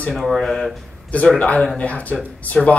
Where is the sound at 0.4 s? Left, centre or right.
Centre.